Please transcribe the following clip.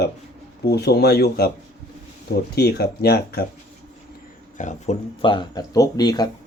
ครับ ปู่ส่งมาอยู่ครับ โทษทีครับ ยากครับ ฝนฟ้าก็ตกดีครับ